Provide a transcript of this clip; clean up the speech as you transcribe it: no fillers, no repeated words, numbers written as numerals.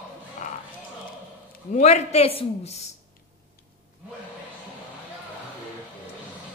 Muerte sus.